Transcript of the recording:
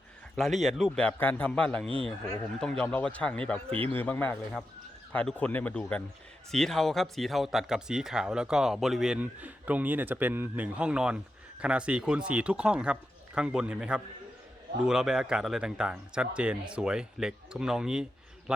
รายละเอียดรูปแบบการทำบ้านหลังนี้โหผมต้องยอมรับว่าช่างนี้แบบฝีมือมากๆเลยครับ พาทุกคนได้มาดูกัน สีเทาครับ สีเทาตัดกับสีขาว แล้วก็บริเวณตรงนี้เนี่ยจะเป็น 1 ห้องนอน ขนาด4คูณ4ทุกห้องครับ ข้างบนเห็นไหมครับ ดูระบายอากาศอะไรต่างๆ ชัดเจนสวยเหล็กทำนองนี้